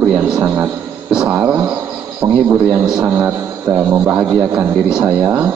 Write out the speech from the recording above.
Yang sangat besar, penghibur yang sangat membahagiakan diri saya.